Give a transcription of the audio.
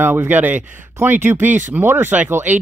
We've got a 22-piece motorcycle